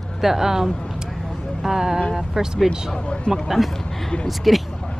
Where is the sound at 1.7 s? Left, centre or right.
Centre.